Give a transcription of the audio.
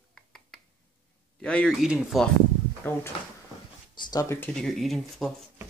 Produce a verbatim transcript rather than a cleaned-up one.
Yeah, you're eating fluff. Don't. Stop it, kitty, you're eating fluff.